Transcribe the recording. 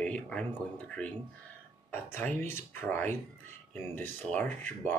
I'm going to drink a tiny Sprite in this large.